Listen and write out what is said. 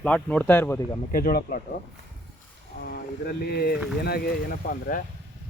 Plot ನೋಡ್ತಾ ಇರ್ಬೋದು ಈಗ ಮೆಕ್ಕೆಜೋಳ ಪ್ಲಾಟು. ಇದರಲ್ಲಿ ಏನಪ್ಪ ಅಂದರೆ.